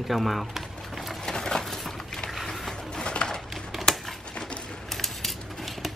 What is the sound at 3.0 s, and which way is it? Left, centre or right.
Pigeon, left.